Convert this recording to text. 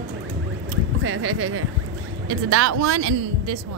Okay. It's that one and this one.